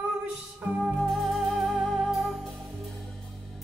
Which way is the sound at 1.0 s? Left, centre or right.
Centre.